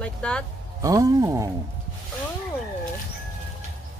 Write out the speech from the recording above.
Like that? Oh. Oh.